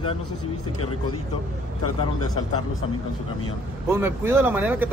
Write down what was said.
No sé si viste que Recodito trataron de asaltarlos también con su camión. Pues me cuido de la manera que